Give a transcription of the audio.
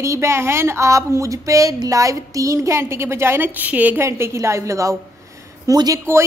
मेरी बहन, आप मुझ पे लाइव 3 घंटे के बजाय ना 6 घंटे की लाइव लगाओ, मुझे कोई।